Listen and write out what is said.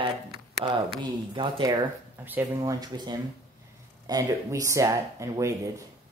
We got there, I was having lunch with him, and we sat and waited.